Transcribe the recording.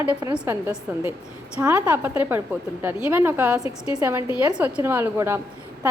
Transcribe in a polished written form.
Difference కనిపిస్తుంది. చాలా తాపత్రయపడిపోతుంటారు. Even ఒక 60-70 ఇయర్స్ వచ్చిన వాళ్ళు కూడా.